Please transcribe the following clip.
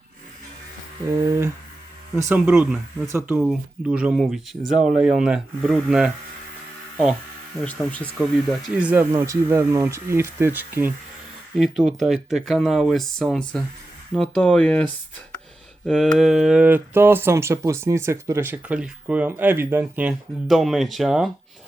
No są brudne, no co tu dużo mówić. Zaolejone, brudne. O, zresztą wszystko widać i z zewnątrz, i wewnątrz, i wtyczki, i tutaj te kanały ssące. No to jest... To są przepustnice, które się kwalifikują ewidentnie do mycia.